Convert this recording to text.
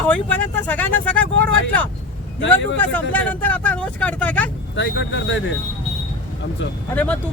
होईपर्यंत सगळ्यांना सगळं गोड वाटलं. निवडणुका संपल्यानंतर आता रोष काढताय काय? ताई, कट करताय ते आमचं. अरे मग तू.